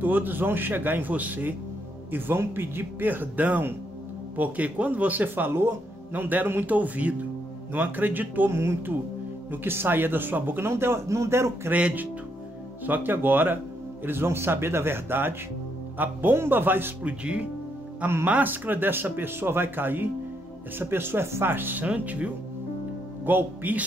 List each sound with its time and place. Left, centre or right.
0.0 s speech: right
8.5 s speech: right
10.7 s speech: right
11.7 s speech: right
17.0 s speech: right
18.0 s speech: right